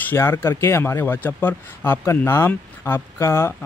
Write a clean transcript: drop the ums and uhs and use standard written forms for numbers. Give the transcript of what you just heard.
share करके हमारे WhatsApp पर आपका नाम, आपका